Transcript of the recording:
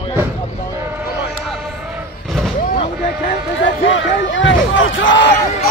Run with that, Caleb. That's your pick, Caleb.